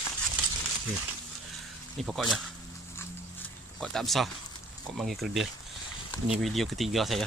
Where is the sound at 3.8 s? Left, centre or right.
Centre.